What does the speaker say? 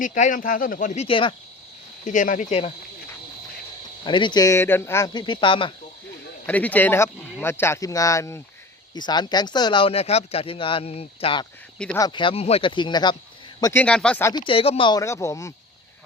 มีไกด์นำทางสักหนึ่งคนพี่เจมา พี่เจมาพี่เจมา อันนี้พี่เจเดินอ่ะพี่ปามา อันนี้พี่เจนะครับ มาจากทีมงานอีสานแก๊งสเตอร์เรานะครับ จากทีมงานจากมิตรภาพแคมป์ห้วยกระทิงนะครับ เมื่อกี้งานฟ้าสางพี่เจก็เมานะครับผม